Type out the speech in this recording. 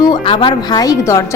আবার ভাই দরজা।